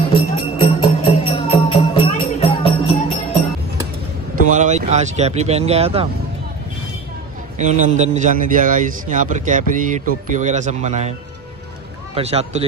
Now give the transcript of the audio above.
तुम्हारा भाई आज कैपरी पहन के आया था, इन्होंने अंदर नहीं जाने दिया गाइस। यहाँ पर कैपरी टोपी वगैरह सब मना है, प्रसाद तो ले।